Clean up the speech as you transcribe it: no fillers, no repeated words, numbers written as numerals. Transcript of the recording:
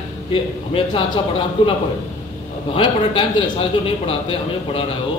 कि हमें अच्छा अच्छा पढ़ा, हम क्यों ना पढ़े, अब हमें पढ़े टाइम दे रहे सारे जो नहीं पढ़ाते हमें पढ़ा रहे हो।